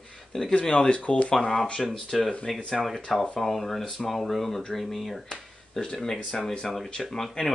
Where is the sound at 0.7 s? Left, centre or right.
Left.